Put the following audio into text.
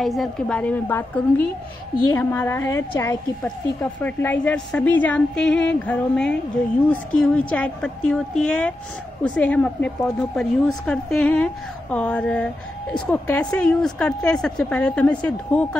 Fertiliser के बारे में बात करूंगी। ये हमारा है चाय की पत्ती का फर्टिलाइज़र। सभी जानते हैं घरों में जो यूज़ की हुई चाय की पत्ती होती है उसे हम अपने पौधों पर यूज़ करते हैं। और इसको कैसे यूज़ करते हैं, सबसे पहले तो हम इसे धो कर।